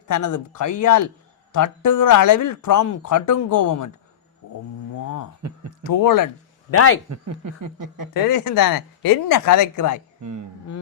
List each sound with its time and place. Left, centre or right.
0.1 s speech: left
4.4 s a sound: left
5.8 s speech: left
6.7 s speech: left
7.1 s speech: right
8.1 s speech: left